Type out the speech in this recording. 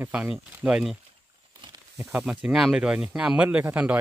ฝั่งนี้ ดอยนี้ นี่ครับ มันสิงามเลยดอยนี้ งามหมดเลยครับ ทางดอย